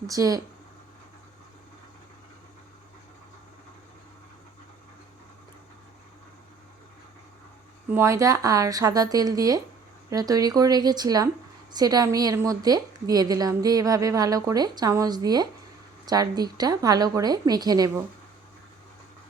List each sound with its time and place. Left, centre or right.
0.1 s a woman's voice: centre
7.9 s a woman's voice: centre